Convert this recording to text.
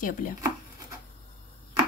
Стебля.